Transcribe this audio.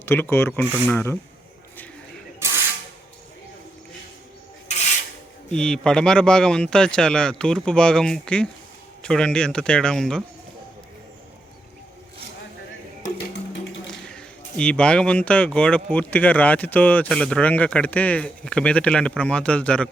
భక్తులు కోరుకుంటున్నారు. ఈ పడమర భాగం అంతా చాలా తూర్పు భాగంకి చూడండి ఎంత తేడా ఉందో. ఈ భాగం అంతా గోడ పూర్తిగా రాతితో చాలా దృఢంగా కడితే ఇక మీదట ఇలాంటి ప్రమాదాలు జరగ.